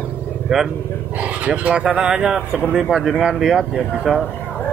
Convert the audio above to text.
Dan ya pelaksanaannya seperti panjenengan lihat ya bisa.